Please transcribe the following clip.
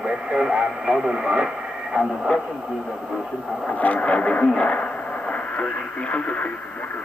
Western and northern parts, and the second green revolution has to come from the east. Urging people to save water.